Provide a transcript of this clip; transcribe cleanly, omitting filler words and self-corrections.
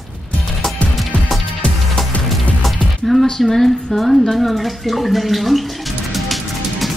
أهم شي ما ننسى نضلنا نغسل ايدينا.